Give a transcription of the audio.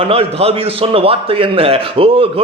ஆனால் தாவீது சொன்ன வார்த்தை என்ன? ஓ.